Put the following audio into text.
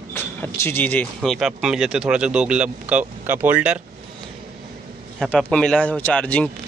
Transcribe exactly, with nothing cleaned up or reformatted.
अच्छी चीज़ है। यहीं पे आपको मिल जाते हैं थोड़ा सा दो ग्लब का कप होल्डर। यहाँ पे आपको मिला है चार्जिंग।